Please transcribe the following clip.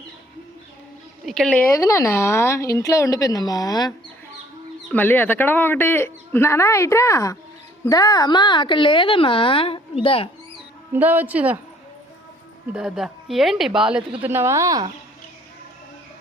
ఇక్కడ లేదు నానా, ఇంట్లో ఉండిపోయిందమ్మా. మళ్ళీ ఎతకడం ఒకటి. నానా ఇట్రా దా అమ్మా, అక్కడ లేదమ్మా. దా దా వచ్చిదా దా దా. ఏంటి బాల్ ఎతుకుతున్నావా?